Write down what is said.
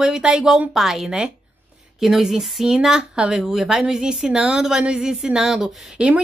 Ele tá igual um pai, né? Que nos ensina, aleluia, vai nos ensinando, vai nos ensinando. E